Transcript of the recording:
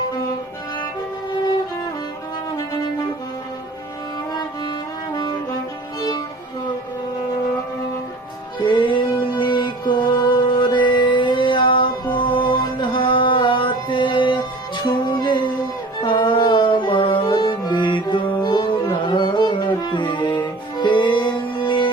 তেমনি করে আপন হাতে ছুঁলে আমার বেদনাতে, তেমনি।